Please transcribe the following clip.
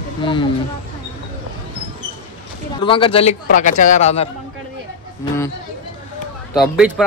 जल्दी पूरा कचरा अंदर। तो अब भी।